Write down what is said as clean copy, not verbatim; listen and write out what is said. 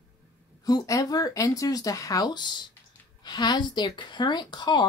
Whoever enters the house has their current car.